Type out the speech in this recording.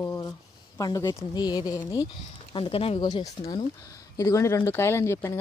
పండుగ అవుతుంది ఏది అని, అందుకని అవి కోసేస్తున్నాను. ఇదిగోండి 2 కాయలు అని చెప్పాను.